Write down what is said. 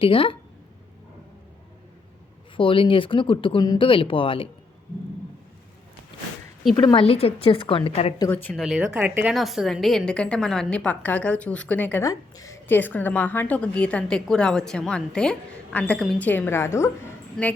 నీట్గా ఫోల్డింగ్ చేసుకుని కుట్టుకుంటూ వెళ్ళిపోవాలి. ఇప్పుడు మళ్ళీ చెక్ చేసుకోండి కరెక్ట్గా వచ్చిందో లేదో. కరెక్ట్గానే వస్తుందండి, ఎందుకంటే మనం అన్నీ పక్కాగా చూసుకునే కదా చేసుకున్నది. మహా అంటే ఒక గీత అంత ఎక్కువ రావచ్చేమో అంతే, అంతకు మించి ఏం రాదు. నెక్స్ట్.